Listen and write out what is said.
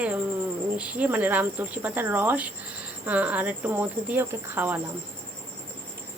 মিশিয়ে, মানে রাম তুলসী পাতার রস আর একটু মধু দিয়ে ওকে খাওয়ালাম।